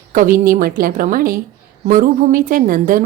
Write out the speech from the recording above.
कवींनी म्हटल्याप्रमाणे मरुभूमीचे नंदन.